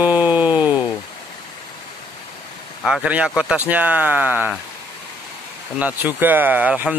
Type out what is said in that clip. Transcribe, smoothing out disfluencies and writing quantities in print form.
Akhirnya kotasnya kena juga. Alhamdulillah.